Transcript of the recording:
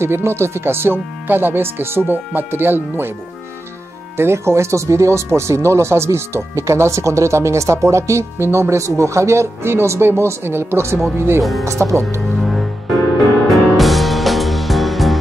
Recibir notificación cada vez que subo material nuevo. Te dejo estos videos por si no los has visto. Mi canal secundario también está por aquí. Mi nombre es Hugo Javier y nos vemos en el próximo video. Hasta pronto.